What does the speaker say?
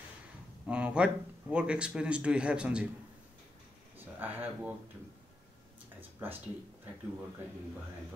What work experience do you have, Sanjeev? So I have worked as a plastic factory worker in Bahrain.